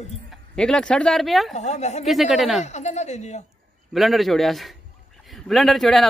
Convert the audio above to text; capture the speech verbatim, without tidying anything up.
एक लाख सठ हजार रुपया किसने कटे ना? अंदर ना देने। ब्लंडर छोड़िया, ब्लंडर छोड़िया ना।